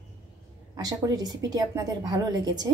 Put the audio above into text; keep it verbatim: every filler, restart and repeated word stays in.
আশা করি রেসিপিটি আপনাদের ভালো লেগেছে।